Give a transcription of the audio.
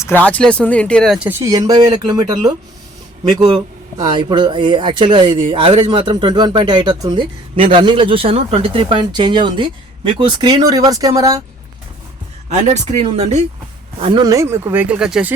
Scratch less ఉంది. Interior వచ్చేసి 80,000 కిలోమీటర్లు మీకు ఇప్పుడు యాక్చువల్గా ఇది యావరేజ్ మాత్రం 21.8 వస్తుంది. నేను రన్నింగ్లో చూశాను, 23 పాయింట్ చేంజ్ ఉంది. మీకు screen, reverse camera, Android screen ఉందండి. అన్నీ ఉన్నాయి మీకు వెహికల్కి వచ్చేసి.